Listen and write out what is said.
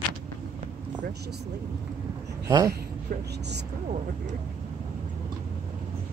Precious lady. Huh? Precious girl over here.